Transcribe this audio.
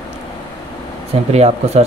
Simply आपको search.